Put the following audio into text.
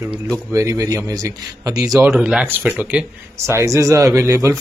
It will look very, very amazing. Now these are all relaxed fit. Okay, sizes are available.